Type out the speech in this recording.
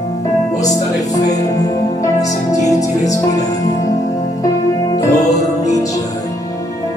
O stare fermo e sentirti respirare. Dormi già.